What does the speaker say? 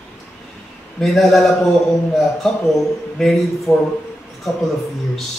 May naalala po akong couple married for a couple of years.